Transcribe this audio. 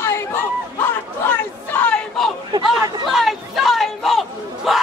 Saimo! Atlain Saimo! Atlain Saimo!